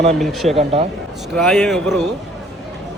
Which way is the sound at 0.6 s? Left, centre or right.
Right.